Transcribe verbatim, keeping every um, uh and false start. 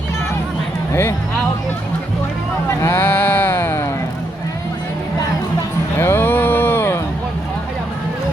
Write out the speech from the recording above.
เฮ้ย อ่า โอ้